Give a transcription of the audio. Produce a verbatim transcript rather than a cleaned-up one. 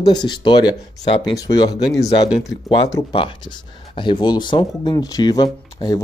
Essa história, Sapiens foi organizado entre quatro partes: a Revolução Cognitiva, a